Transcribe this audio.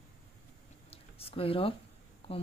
Square of.